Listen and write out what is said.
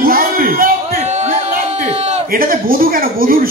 Loved it. We loved it. এটাতে বধূ কেন, বধূর।